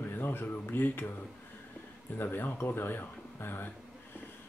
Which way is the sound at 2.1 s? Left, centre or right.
Left.